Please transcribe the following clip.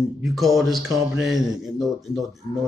You call this company and you know.